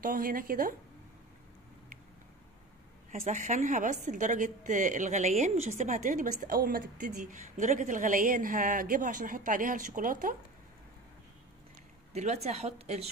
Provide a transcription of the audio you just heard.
هنا كده، هسخنها بس لدرجة الغليان، مش هسيبها تغلي، بس أول ما تبتدي درجة الغليان هجيبها عشان أحط عليها الشوكولاتة. دلوقتي هحط.